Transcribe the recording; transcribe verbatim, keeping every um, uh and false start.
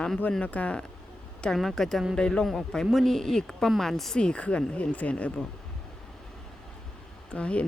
ามเพิ่นแล้วก็ จากนั้นก็จังได้ลงออกไปมื้อนี้อีกประมาณสี่เขื่อนเห็นแฟนเอ้ยบอก ก็เห็น